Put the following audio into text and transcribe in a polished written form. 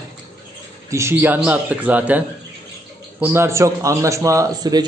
Dişi yanına attık zaten. Bunlar çok anlaşma süreci.